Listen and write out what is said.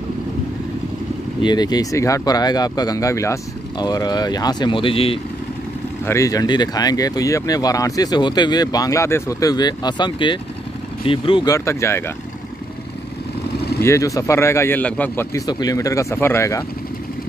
ये देखिए, इसी घाट पर आएगा आपका गंगा विलास और यहाँ से मोदी जी हरी झंडी दिखाएंगे। तो ये अपने वाराणसी से होते हुए बांग्लादेश होते हुए असम के डिब्रूगढ़ तक जाएगा। ये जो सफ़र रहेगा ये लगभग 3200 किलोमीटर का सफ़र रहेगा।